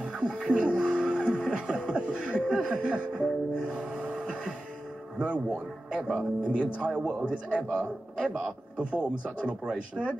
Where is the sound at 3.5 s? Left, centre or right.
Right.